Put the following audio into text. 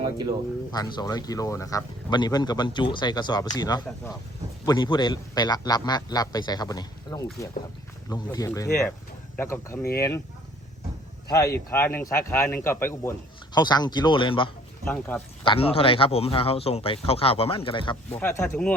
100 กิโล 1,200 กิโลนะครับวันนี้เพิ่นกับบรรจุใส่กระสอบไปสิเนาะ กระสอบ วันนี้ผู้ใดไปรับมารับไปใส่ครับวันนี้ ลงกรุงเทพครับ ลงกรุงเทพเลย กรุงเทพแล้วก็เขมรถ้าอีกขาหนึ่งสาขาหนึ่งก็ไปอุบล เขาสั่งกิโลเลยเห็นบ่ ตั้งครับ ตันเท่าไหร่ครับผมถ้าเขาส่งไปคร่าวๆประมาณก็ได้ครับบ่ ถ้าถึงนู่น